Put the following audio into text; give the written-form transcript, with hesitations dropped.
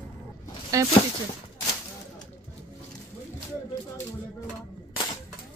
Put it here.